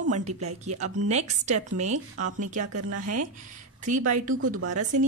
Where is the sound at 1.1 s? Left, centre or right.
Centre.